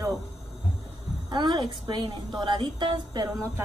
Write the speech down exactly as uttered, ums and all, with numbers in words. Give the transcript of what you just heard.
I don't know how to explain it. Doraditas, pero no tan.